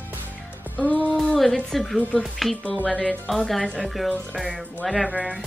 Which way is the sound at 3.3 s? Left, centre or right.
Centre.